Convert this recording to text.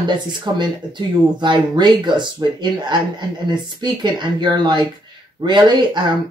That is coming to you viragus within and is speaking, and you're like, really?